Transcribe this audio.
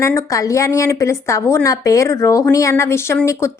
నన్ను కళ్యాణి అని పిలుస్తావు, నా పేరు రోహిణి అన్న విషయం నీకు